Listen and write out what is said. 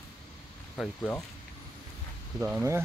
있고요. 그 다음에.